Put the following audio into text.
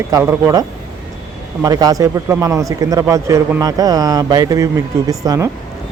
Colour కూడా. మరి కాసేపట్లో మనం సికింద్రాబాద్ చేరుకున్నాక బయట వ్యూ మీకు చూపిస్తాను.